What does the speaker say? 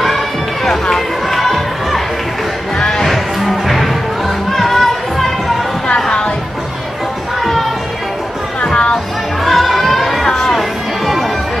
Good girl, Holly. Nice. Come on, Holly. Come on, Holly. Come on, Holly.